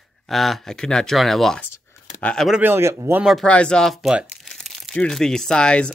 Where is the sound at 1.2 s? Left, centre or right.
Centre.